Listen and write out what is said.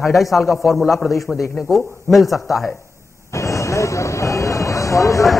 2.5-2.5 साल का फॉर्मूला प्रदेश में देखने को मिल सकता है।